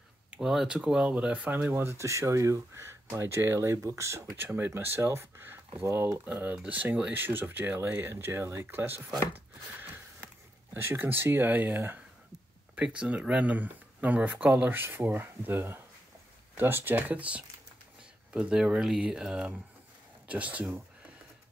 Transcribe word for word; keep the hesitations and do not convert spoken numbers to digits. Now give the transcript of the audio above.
Well, it took a while, but I finally wanted to show you my J L A books, which I made myself, of all uh, the single issues of J L A and J L A Classified. As you can see, I uh, picked a random number of colors for the dust jackets, but they're really um, just to